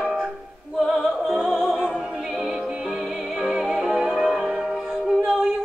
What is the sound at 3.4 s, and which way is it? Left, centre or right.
Music, centre.